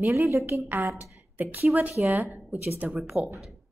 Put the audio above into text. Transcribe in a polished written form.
Merely looking at the keyword here, which is the report.